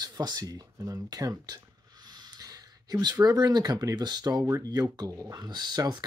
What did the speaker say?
Fussy and unkempt. He was forever in the company of a stalwart yokel, the South